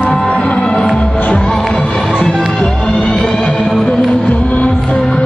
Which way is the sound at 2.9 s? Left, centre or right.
Left.